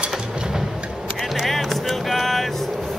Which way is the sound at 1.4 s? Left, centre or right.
Centre.